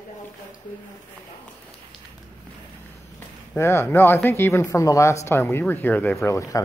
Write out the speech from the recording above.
Yeah, no, I think even from the last time we were here, they've really kind